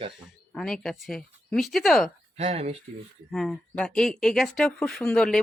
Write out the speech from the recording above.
অনেক আছে। মিষ্টি তো? হ্যাঁ, মিষ্টি মিষ্টি। হ্যাঁ, বা এই গাছটাও খুব সুন্দর।